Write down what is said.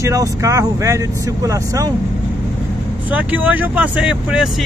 Tirar os carros velhos de circulação. Só que hoje eu passei por esse